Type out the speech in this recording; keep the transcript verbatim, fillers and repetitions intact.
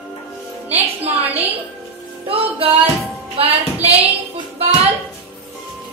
Next morning, two girls were playing football.